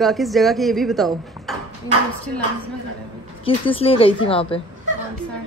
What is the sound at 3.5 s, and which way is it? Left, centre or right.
A woman's voice, left.